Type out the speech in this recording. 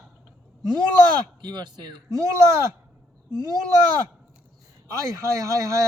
মূলা। কি বাড়ছে? মূলা, মূলা, I high high high.